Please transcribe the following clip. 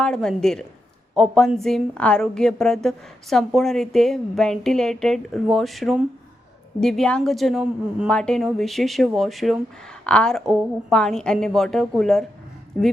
બાળ મંદિર, open gym, આરોગ્યપ્રદ સંપૂર્ણ રીતે વેન્ટિલેટેડ વોશરૂમ, દિવ્યાંગજનો માટેનો વિશેષ વોશરૂમ, આરઓ પાણી અને વોટર કુલર.